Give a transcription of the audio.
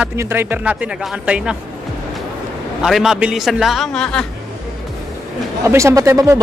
Natin yung driver natin, nag-aantay na. Are, mabilisan laang ha. Abay, saan ba tayo bababa?